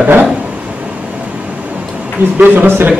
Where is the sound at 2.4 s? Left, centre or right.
Right.